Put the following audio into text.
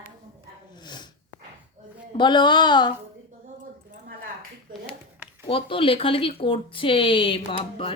বলো। কত লেখালেখি করছে বাবা।